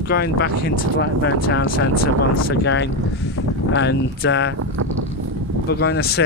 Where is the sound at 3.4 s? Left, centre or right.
Left.